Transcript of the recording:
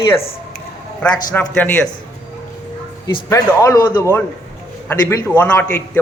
Years, fraction of 10 years. He spread all over the world and he built 108.